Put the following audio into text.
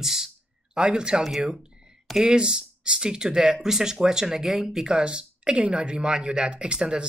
I will tell you is stick to the research question again, because again, I remind you that extended